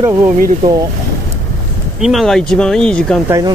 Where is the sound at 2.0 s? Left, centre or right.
Centre.